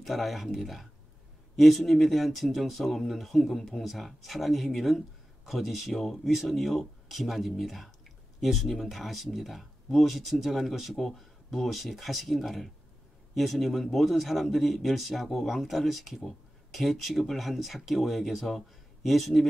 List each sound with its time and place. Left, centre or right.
0.0 s speech: centre